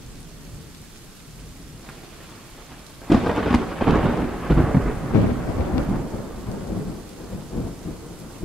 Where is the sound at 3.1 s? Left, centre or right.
Centre.